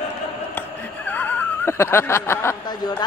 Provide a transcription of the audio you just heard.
Ta vừa đánh.